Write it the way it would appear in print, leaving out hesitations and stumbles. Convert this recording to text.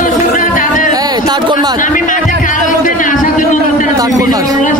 এই থার্ড কোন মাঠ? আমি মাঠে। থার্ড কোন মাঠ?